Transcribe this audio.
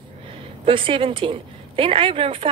Verse 17. Then Abram